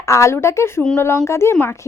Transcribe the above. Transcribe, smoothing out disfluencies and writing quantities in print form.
আলুটাকে শুকনো লঙ্কা দিয়ে মাখিয়ে।